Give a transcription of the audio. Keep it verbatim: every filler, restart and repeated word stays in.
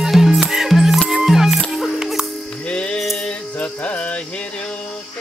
हे जता हेर्यो।